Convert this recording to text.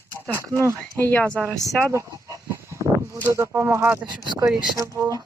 Так, ну і я зараз сяду, буду допомагати, щоб скоріше було.